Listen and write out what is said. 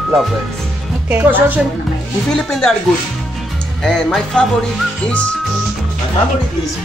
Love it. Okay. Because also in Philippines they are good. And my favorite is.